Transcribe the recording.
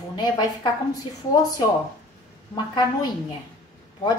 Né? Vai ficar como se fosse, ó, uma canoinha. Pode